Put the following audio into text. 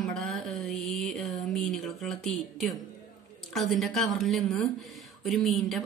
നമ്മുടെ ഈ മീനുകൾക്കുള്ള തീറ്റയും അതിന്റെ കവറിൽ നിന്ന് ഒരു മീനിന്റെ.